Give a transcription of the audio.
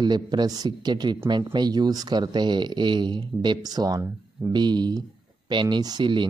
Leprosy के treatment में use करते हैं? A dapsone, B penicillin.